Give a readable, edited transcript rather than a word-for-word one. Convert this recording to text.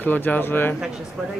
Lodziarzy.